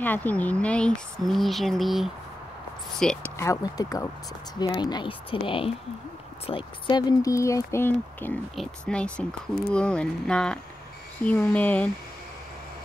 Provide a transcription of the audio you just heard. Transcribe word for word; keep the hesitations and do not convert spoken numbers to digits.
Having a nice leisurely sit out with the goats. It's very nice today. It's like seventy, I think, and it's nice and cool and not humid.